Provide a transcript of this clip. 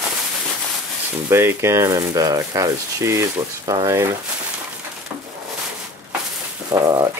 Some bacon and cottage cheese, looks fine.